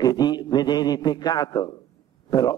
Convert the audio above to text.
Che di vedere il peccato, però.